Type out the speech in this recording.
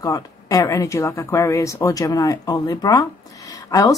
got air energy like Aquarius or Gemini or Libra. I also